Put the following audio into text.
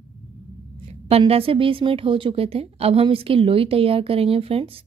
15 से 20 मिनट हो चुके थे। अब हम इसकी लोई तैयार करेंगे फ्रेंड्स।